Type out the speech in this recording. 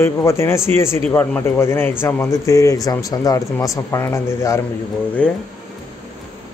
இப்போ பார்த்தீங்கன்னா சிஎஸ்சி டிபார்ட்மெண்ட்டுக்கு பார்த்தீங்கன்னா எக்ஸாம் வந்து தியரி எக்ஸாம்ஸ் வந்து அடுத்த மாதம் 12ஆம் தேதி ஆரம்பிக்க போகுது.